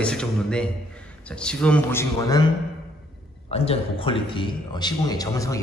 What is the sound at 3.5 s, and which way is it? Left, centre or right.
A man's voice, centre.